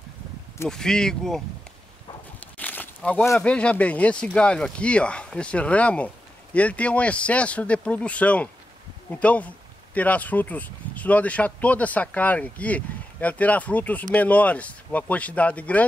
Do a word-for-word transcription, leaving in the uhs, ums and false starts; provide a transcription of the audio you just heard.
no figo. Agora veja bem, esse galho aqui, ó, esse ramo, ele tem um excesso de produção. Então terá frutos, se nós deixar toda essa carga aqui, ela terá frutos menores, uma quantidade grande.